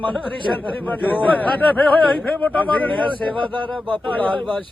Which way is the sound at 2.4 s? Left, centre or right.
Centre.